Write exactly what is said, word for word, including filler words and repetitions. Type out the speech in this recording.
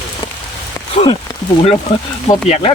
ปูแล้วบ่เปียกแล้ว